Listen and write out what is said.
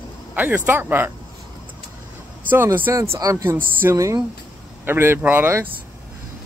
I get stock back. So in a sense, I'm consuming everyday products.